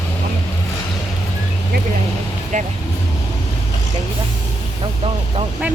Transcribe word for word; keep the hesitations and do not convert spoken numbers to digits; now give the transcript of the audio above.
ไม่เป็นไรได้ไหม อย่างนี้ปะ ต้องต้องต้อง ไม่